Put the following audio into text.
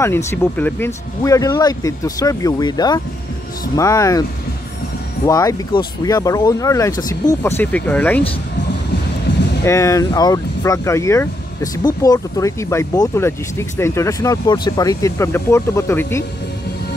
In Cebu, Philippines, we are delighted to serve you with a smile. Why? Because we have our own airlines, the Cebu Pacific Airlines, and our flag carrier, the Cebu Port Authority by Boto Logistics, the international port separated from the Port of Authority.